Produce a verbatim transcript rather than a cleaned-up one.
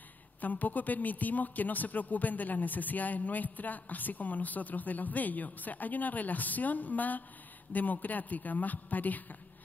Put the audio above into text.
Tampoco permitimos que no se preocupen de las necesidades nuestras, así como nosotros de las de ellos. O sea, hay una relación más democrática, más pareja.